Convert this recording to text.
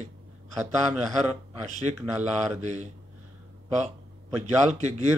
خطا می هر عاشق نه لار دی. په جال کې ګیر.